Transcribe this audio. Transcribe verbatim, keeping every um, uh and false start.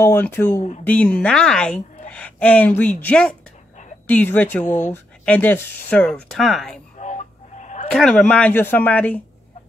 Going to deny and reject these rituals and just serve time. Kind of remind you of somebody.